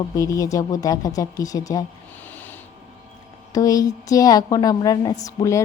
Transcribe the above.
বেরিয়ে যাব, দেখা যাক কিসে যায়। তো এই যে এখন আমরা স্কুলের।